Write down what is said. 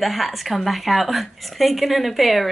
The hat's come back out. It's making an appearance.